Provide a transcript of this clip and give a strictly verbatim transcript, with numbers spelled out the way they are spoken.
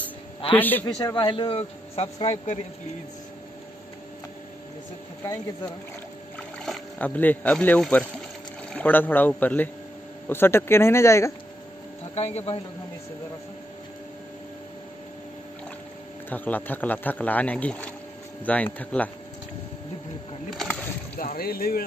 अंडे फिशर भाई लोग, सब्सक्राइब करिए प्लीज. इसे थकाएंगे जरा. अब ले, अब ले ऊपर, थोड़ा थोड़ा ऊपर ले. वो सटक के नहीं ना जाएगा? थकाएंगे भाई लोग हम इसे जरा सा. थकला, थकला, थकला. आणि घे, जाईन, थकला. लिप लिप कर, लिप. अरे, लय वेळ.